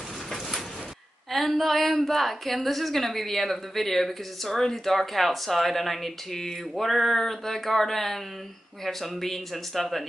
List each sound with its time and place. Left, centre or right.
0.3 s sliding door: centre
1.3 s a woman's voice: centre